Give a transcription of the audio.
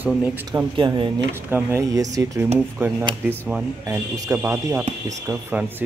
So next काम क्या है, नेक्स्ट काम है ये सीट रिमूव करना, this one, and उसके बाद ही आप इसका फ्रंट सीट।